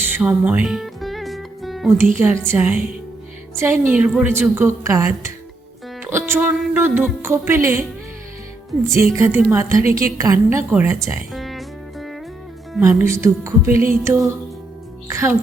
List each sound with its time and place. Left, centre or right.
0.0 s music: centre
2.1 s a woman's voice: centre
8.9 s a woman's voice: centre
10.7 s music: centre
12.7 s a woman's voice: centre